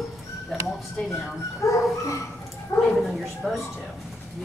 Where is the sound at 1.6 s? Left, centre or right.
Left.